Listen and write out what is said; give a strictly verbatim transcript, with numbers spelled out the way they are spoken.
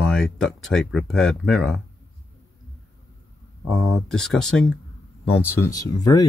My duct tape repaired mirror are discussing nonsense very